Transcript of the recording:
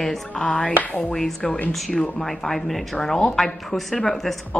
Is I always go into my 5-minute journal. I posted about this a